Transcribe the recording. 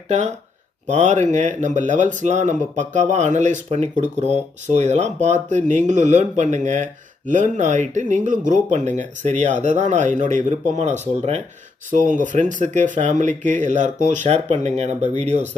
கரெக்டாக பாருங்கள். நம்ம லெவல்ஸ்லாம் நம்ம பக்காவாக அனலைஸ் பண்ணி கொடுக்குறோம். ஸோ இதெல்லாம் பார்த்து நீங்களும் லேர்ன் பண்ணுங்கள். லேர்ன் ஆகிட்டு நீங்களும் க்ரோ பண்ணுங்கள். சரியா? அதை தான் நான் என்னுடைய விருப்பமாக நான் சொல்கிறேன். ஸோ உங்கள் ஃப்ரெண்ட்ஸுக்கு, ஃபேமிலிக்கு எல்லாருக்கும் ஷேர் பண்ணுங்கள் நம்ம வீடியோஸை.